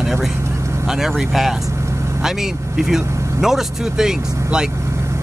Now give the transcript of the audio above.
On every pass. I mean, if you notice two things, like